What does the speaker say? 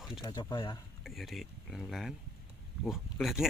Kita coba ya. Ya, Dik, pelan-pelan. Kelihatannya.